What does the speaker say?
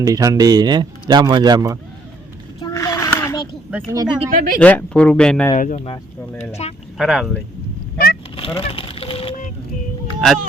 ઠંડી ઠંડી ને જામો જામો. બસ અહીંયા દીદી પર બેસ. એ પૂરું બેન આવ્યા જો, નાસ્તો લઈ લે, ફરાળ લઈ. હે? બરોબર. આજ.